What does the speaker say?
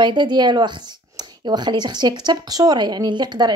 البيضة ديالو أختي. ايوا خليت أختي كتب قشوره، يعني اللي قدر.